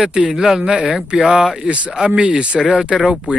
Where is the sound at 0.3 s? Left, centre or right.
Centre.